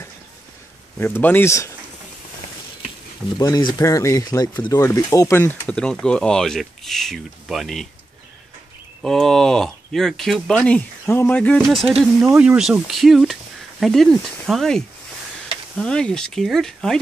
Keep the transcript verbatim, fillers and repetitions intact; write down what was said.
We have the bunnies. And the bunnies apparently like for the door to be open, but they don't go. Oh, he's a cute bunny. Oh, you're a cute bunny. Oh my goodness, I didn't know you were so cute. I didn't. Hi. Hi, you're scared? Hi.